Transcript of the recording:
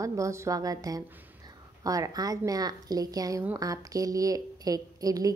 बहुत बहुत स्वागत है। और आज मैं लेके आई हूँ आपके लिए एक इडली।